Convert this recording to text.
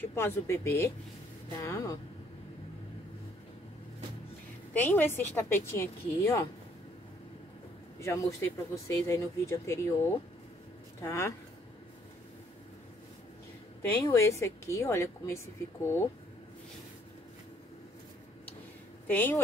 Tipo um azul bebê, tá? Ó. Tenho esse tapetinho aqui, ó. Já mostrei pra vocês aí no vídeo anterior, tá? Tenho esse aqui, olha como esse ficou. Tenho